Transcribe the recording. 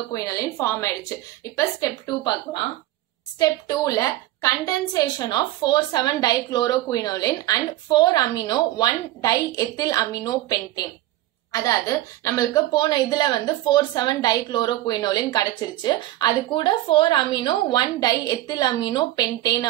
Quinoline form ஆயிடுச்சு. இப்போ step 2 பார்க்கலாம். Step 2ல condensation of 4,7 dichloroquinoline and 4 amino 1 diethyl amino pentane. அதாவது நம்மளுக்கு போன இதுல வந்து 4,7 டைக்ளோரோகுயினோலின் கிடைச்சிருச்சு. அது கூட 4 amino 1 diethyl amino pentane.